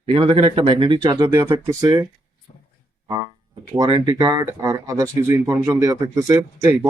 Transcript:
এখানে দেখেন একটা ম্যাগনেটিক চার্জার দেওয়া থাকতেছে, ওয়ারেন্টি কার্ড আর আদার্স কিছু ইনফরমেশন দেওয়া থাকতেছে। এই।